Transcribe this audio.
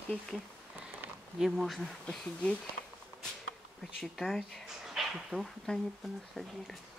Где можно посидеть, почитать. Цветов вот они понасадили.